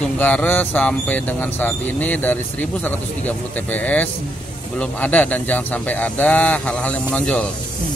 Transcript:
Astungkara sampai dengan saat ini dari 1.130 TPS belum ada dan jangan sampai ada hal-hal yang menonjol.